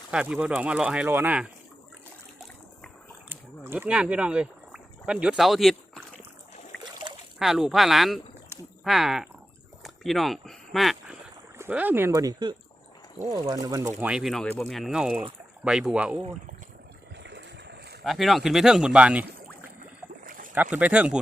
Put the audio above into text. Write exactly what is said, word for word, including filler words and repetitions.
พาพี่พ่อดองมาเลาะให้รอหน้า หยุดงานพี่น้องเลย วันหยุดเสาร์อาทิตย์ พาลูกพาหลาน พา พี่น้องมา เออเมียนบ่นี่คือ โอ้วันวันบอกหอยพี่น้องเอ้ยบ่เมียนเงาใบบัวโอ้ย ไปพี่น้องขึ้นไปเทิงผุนบานนี่ กลับขึ้นไปเทิงผุน